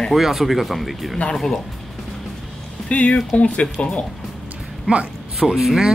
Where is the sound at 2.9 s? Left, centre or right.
Left.